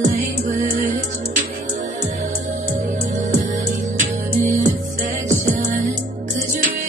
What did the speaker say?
Language. I need love and affection. Could you